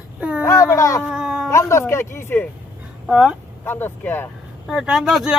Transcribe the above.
এ বেটা, কান্দস কে? কি হইছে? হ্যাঁ? কান্দস কে? কান্দাছি।